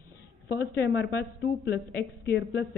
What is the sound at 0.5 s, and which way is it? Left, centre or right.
Speech, left.